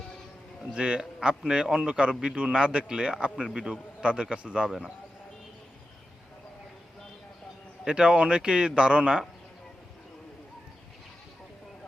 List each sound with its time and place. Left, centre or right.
0.7 s a man's voice: centre
7.9 s a man's voice: centre